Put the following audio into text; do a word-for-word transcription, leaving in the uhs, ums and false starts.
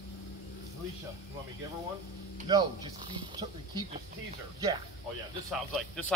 Alicia, you want me to give her one? No, just keep, keep, Just tease her. Yeah. Oh yeah, this sounds like this.